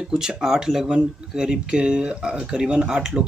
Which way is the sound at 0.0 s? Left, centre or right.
Centre.